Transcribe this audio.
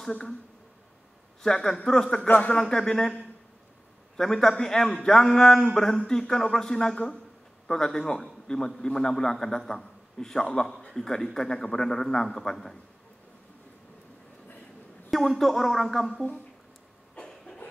Saya akan terus tegas dalam kabinet. Saya minta PM jangan berhentikan operasi naga. Tuan-tuan tengok 5-6 bulan akan datang. InsyaAllah ikan-ikannya akan berenang-renang ke pantai. Untuk orang-orang kampung.